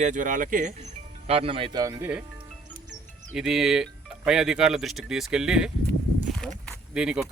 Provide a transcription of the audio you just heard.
జ్వరాలకి కారణమవుతా ఉంది. ఇది పై అధికారుల దృష్టికి తీసుకెళ్ళి దీనికి ఒక